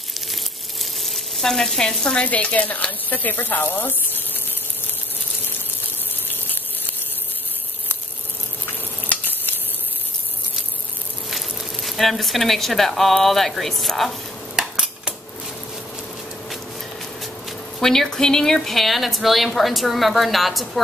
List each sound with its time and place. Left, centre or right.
0.1 s frying: centre
2.1 s speech: left
8.6 s a sound: left
11.2 s speech: centre
14.5 s cutlery: centre
17.7 s a woman's voice: centre